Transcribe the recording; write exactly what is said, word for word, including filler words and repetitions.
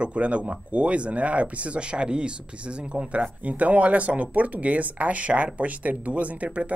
Procurando alguma coisa, né? Ah, eu preciso achar isso, preciso encontrar. Então, olha só, no português, achar pode ter duas interpretações.